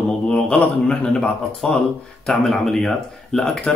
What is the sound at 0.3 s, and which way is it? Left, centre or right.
A man's voice, centre.